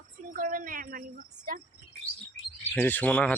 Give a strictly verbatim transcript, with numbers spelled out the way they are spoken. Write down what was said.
Unboxing করবে না মানি বক্সটা। এই যে সুমনা।